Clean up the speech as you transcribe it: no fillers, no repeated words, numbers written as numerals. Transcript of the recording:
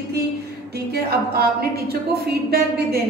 थी, ठीक है। अब आपने टीचर को फीडबैक भी देना।